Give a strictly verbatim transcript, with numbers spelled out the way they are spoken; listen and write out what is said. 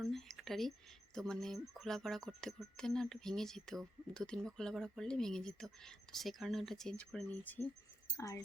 না একটারই তো মানে খোলা পড়া করতে করতে না ওটা ভেঙে যেত, দু তিনবার খোলা পড়া করলে ভেঙে যেত, তো সে কারণে ওটা চেঞ্জ করে নিয়েছি। আর।